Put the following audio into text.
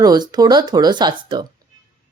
रोज थोडं थोडं साचतं.